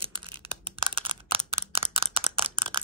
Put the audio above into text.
(no speech)